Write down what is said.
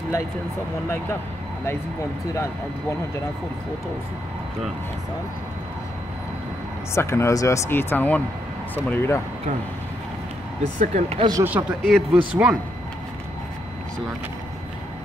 Enlighten someone like that. And that is 1/3 and 144,000. Understand? Second Ezra 8 and 1. Somebody read that. Okay. The second Ezra chapter 8 verse 1. Select.